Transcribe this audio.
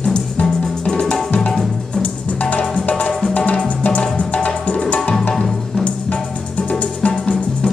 (no speech)